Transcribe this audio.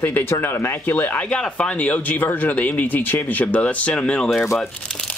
Think they turned out immaculate. I gotta find the OG version of the MDT Championship, though. That's sentimental there, but